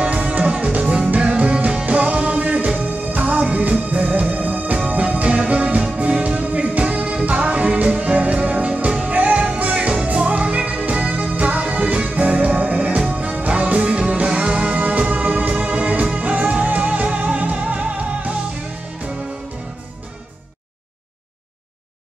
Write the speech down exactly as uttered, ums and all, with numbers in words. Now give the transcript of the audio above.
Whenever you call me, I'll be there. Whenever you need me, I'll be there. Whenever you want me, I'll be there. I'll be around.